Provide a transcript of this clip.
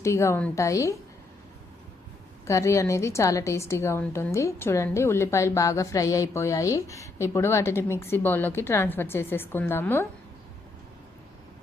టేస్టీగా ఉంటాయి. కర్రీ అనేది చాలా టేస్టీగా ఉంటుంది. చూడండి, ఉల్లిపాయలు బాగా ఫ్రై అయిపోయాయి. ఇప్పుడు వాటిని మిక్సీ బౌల్లోకి ట్రాన్స్ఫర్ చేసేసుకుందాము.